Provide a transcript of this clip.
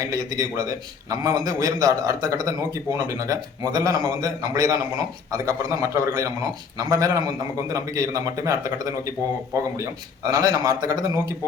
மைண்டில் ஏற்றிக்கவே கூடாது. நம்ம வந்து உயர்ந்த அடுத்த கட்டத்தை நோக்கி போகணும் அப்படின்னாக்க முதல்ல நம்ம வந்து நம்மளே தான் நம்பணும். அதுக்கப்புறம் தான் மற்றவர்களை நம்பணும். நம்ம மேலே நமக்கு வந்து நம்பிக்கை இருந்தால் மட்டுமே அடுத்த கட்டத்தை நோக்கி போக முடியும். அதனால நம்ம அடுத்த கட்டத்தை நோக்கி.